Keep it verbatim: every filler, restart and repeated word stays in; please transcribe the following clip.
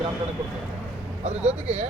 ಗ್ರಾಮ ಠಾಣೆ ಕೊಡ್ತಾರೆ. ಅದ್ರ ಜೊತೆಗೆ.